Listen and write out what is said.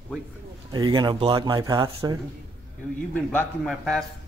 Wait. Are you going to block my path, sir? You've been blocking my path.